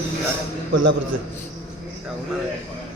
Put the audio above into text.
कोल्हापूरचं. Shahu Maharaj.